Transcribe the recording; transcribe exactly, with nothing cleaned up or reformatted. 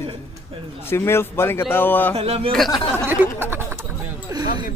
Si Milf baling katawa. Alam mo.